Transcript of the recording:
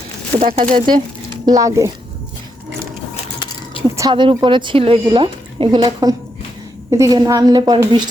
তো দেখা যায় যে লাগে। ছাদের উপরে ছিল এগুলো, এগুলো এখন এদিকে না আনলে পরে বৃষ্টি।